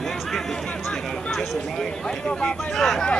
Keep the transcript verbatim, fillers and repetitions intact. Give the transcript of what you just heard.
Once again, the teams that have just arrived at the cage.